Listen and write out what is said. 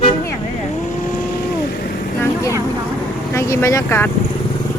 แห้งเลยเนี่ย นั่งกิน นั่งกินบรรยากาศ